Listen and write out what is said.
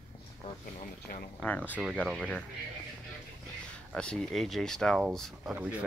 Or put it on the channel. All right, let's see what we got over here. I see AJ Styles' ugly